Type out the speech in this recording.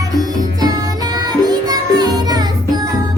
ચલાવી તમે રસ્તો.